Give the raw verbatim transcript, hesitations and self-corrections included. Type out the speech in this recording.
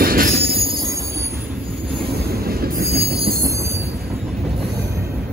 (no speech)